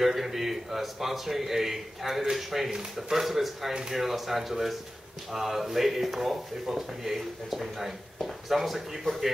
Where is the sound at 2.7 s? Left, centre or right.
Centre.